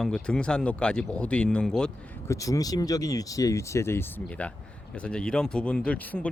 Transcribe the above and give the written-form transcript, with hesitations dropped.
그 등산로까지 모두 있는 곳, 그 중심적인 위치에 위치해져 있습니다. 그래서 이제 이런 부분들 충분히.